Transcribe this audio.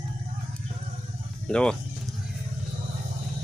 જુઓ.